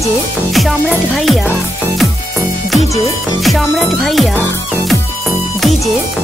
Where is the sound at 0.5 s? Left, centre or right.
Centre.